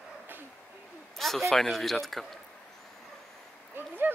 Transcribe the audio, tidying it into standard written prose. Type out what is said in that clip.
Jsou fajné zvířatka.